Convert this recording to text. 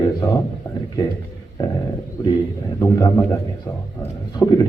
그래서 이렇게 우리 농도 한마당에서 소비를.